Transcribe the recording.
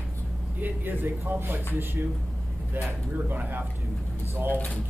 It is a complex issue that we're going to have to resolve and